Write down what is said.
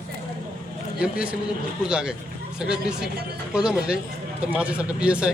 MPSCमधून भरपूर जागा आहे. सगळ्यात बेसिक पदं म्हणले तर माझ्यासारखं PSI.